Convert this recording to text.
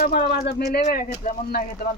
मला माझा मी लय वेळा घेतला म्हणून नाही घेतला. मला.